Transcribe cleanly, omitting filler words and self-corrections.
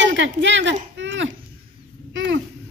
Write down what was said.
कर, जय कर।